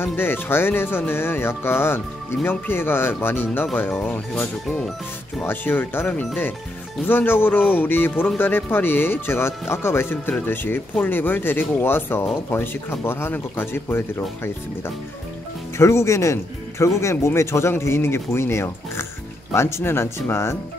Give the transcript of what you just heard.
한데 자연에서는 약간 인명피해가 많이 있나봐요. 해가지고 좀 아쉬울 따름인데, 우선적으로 우리 보름달 해파리 제가 아까 말씀드렸듯이 폴립을 데리고 와서 번식 한번 하는 것까지 보여드리도록 하겠습니다. 결국에는 몸에 저장돼 있는 게 보이네요. 많지는 않지만.